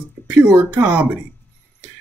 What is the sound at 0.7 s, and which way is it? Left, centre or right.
Speech, right.